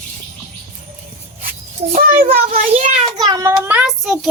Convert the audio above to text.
ওই বাবা, ইয়া আমার মাছ।